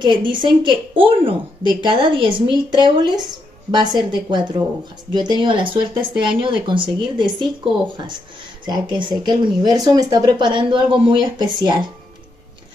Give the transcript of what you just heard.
Que dicen que uno de cada 10.000 tréboles va a ser de 4 hojas. Yo he tenido la suerte este año de conseguir de 5 hojas. O sea que sé que el universo me está preparando algo muy especial.